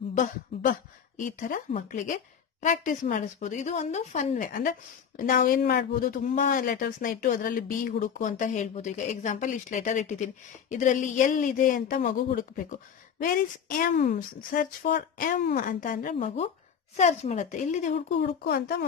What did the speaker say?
ಬ ಬ ಈ ತರ ಮಕ್ಕಳಿಗೆ ಪ್ರಾಕ್ಟೀಸ್ ಮಾಡಿಸ್ಬೋದು. ಇದು ಒಂದು ಫನ್ ವೇ. ಅಂದ್ರೆ ನಾವೇನ್ ಮಾಡ್ಬೋದು, ತುಂಬಾ ಲೆಟರ್ಸ್ನ ಇಟ್ಟು ಅದರಲ್ಲಿ ಬಿ ಹುಡುಕು ಅಂತ ಹೇಳ್ಬೋದು. ಈಗ ಎಕ್ಸಾಂಪಲ್ ಇಷ್ಟು ಲೆಟರ್ ಇಟ್ಟಿದ್ದೀನಿ, ಇದರಲ್ಲಿ ಎಲ್ ಇದೆ ಅಂತ ಮಗು ಹುಡುಕ್ಬೇಕು. Where is M, search for M ಅಂತ ಅಂದ್ರೆ ಮಗು ಸರ್ಚ್ ಮಾಡುತ್ತೆ, ಎಲ್ಲಿದೆ ಹುಡುಕು ಹುಡುಕು ಅಂತ.